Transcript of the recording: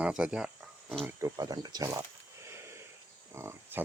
Saja. Itu Padang Kecala.